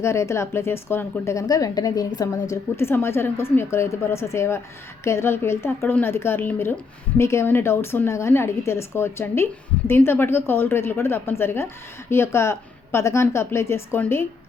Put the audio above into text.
రైతులు అప్లై చేసుకోవాలనుకుంటే కనుక వెంటనే దీనికి సంబంధించిన పూర్తి సమాచారం కోసం మీ యొక్క రైతు భరోసా సేవ కేంద్రాలకు వెళ్తే అక్కడ ఉన్న అధికారులను మీరు మీకు ఏమైనా డౌట్స్ ఉన్నా కానీ అడిగి తెలుసుకోవచ్చండి. దీంతో పాటుగా కౌలు రైతులు కూడా తప్పనిసరిగా ఈ యొక్క పథకానికి అప్లై చేసుకోండి.